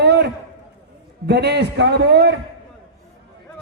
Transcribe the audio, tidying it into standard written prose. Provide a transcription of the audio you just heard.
Ganesh Kalbhor.